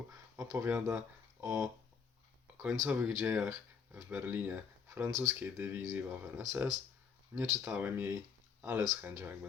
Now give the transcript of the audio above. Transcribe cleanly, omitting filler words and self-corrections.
Opowiada o końcowych dziejach w Berlinie francuskiej dywizji Waffen-SS. Nie czytałem jej, ale z chęcią jakby.